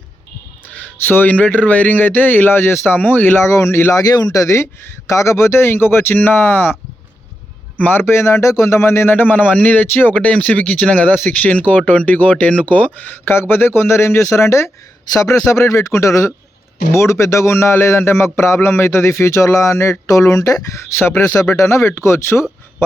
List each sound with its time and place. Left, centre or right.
1.0 s speech: left
3.4 s a man's voice: left
3.9 s a man's voice: left
5.0 s speech: left
7.8 s a man's voice: left
8.0 s a man's voice: left
9.1 s speech: left
10.2 s a man's voice: left
20.7 s speech: left
21.2 s a man's voice: left